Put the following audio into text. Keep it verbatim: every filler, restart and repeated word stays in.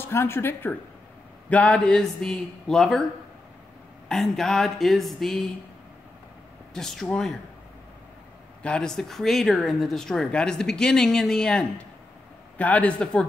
Contradictory. God is the lover and God is the destroyer. God is the creator and the destroyer. God is the beginning and the end. God is the